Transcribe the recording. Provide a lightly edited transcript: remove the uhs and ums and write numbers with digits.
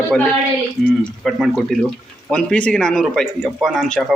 ಅಲ್ಲಿ ಕಟ್ ಮಾಡಿ ಕೊಟ್ಟಿದ್ರು. ಒಂದು ಪೀಸಿಗೆ 400 ರೂಪಾಯಿ. ಯಪ್ಪ, ನಾನು ಶಾಕ್.